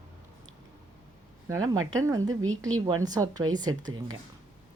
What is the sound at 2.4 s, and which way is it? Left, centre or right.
Speech, right.